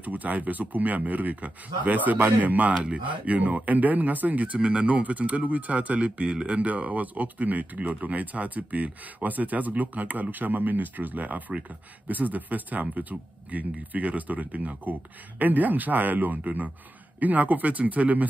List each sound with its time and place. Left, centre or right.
0.0 s speech: right